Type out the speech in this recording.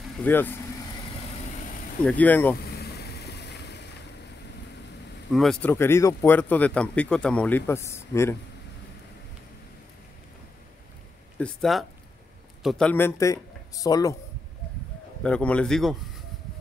Buenos días. Y aquí vengo. Nuestro querido puerto de Tampico, Tamaulipas. Miren. Está totalmente solo. Pero como les digo,